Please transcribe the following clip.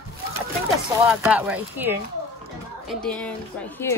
I think that's all I got right here. And then right here.